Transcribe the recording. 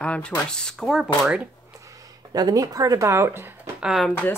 to our scoreboard. Now the neat part about this